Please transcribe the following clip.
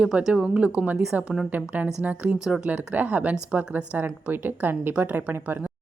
பார்த்து உங்களுக்கும் மந்தி சாப்பிடணும்னு டெம்ப்ட் ஆனிச்சுன்னா க்ரீம்ஸ் ரோட்டில் இருக்கிற heaven spark restaurant போயிட்டு கண்டிப்பாக ட்ரை பண்ணி பாருங்கள்.